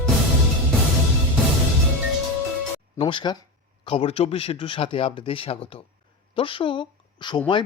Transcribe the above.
নমস্কার, খবর 24 ইন্টুর সাথে আপনাদের স্বাগত। দর্শক, সময়।